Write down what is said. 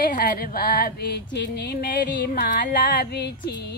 हरवा बिछनी मेरी माला बिछी।